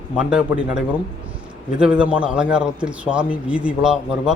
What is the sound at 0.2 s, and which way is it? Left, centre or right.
Speech, centre.